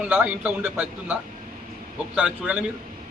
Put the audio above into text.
ఇంట్లో ఉండే పరిస్థితి ఉందా? ఒకసారి చూడండి మీరు.